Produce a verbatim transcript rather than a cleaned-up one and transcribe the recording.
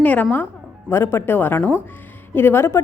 நிறமாக வறுப்பட்டு வரணும். இது வறுப்பட்டு.